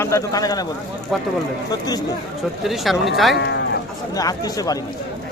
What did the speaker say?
দামটা একটু কানে কানে বলুন। কত বলবেন? 36। 36। আর উনি চাই? 38-এ বাড়ি।